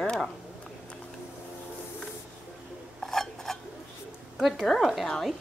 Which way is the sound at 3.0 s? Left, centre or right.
Centre.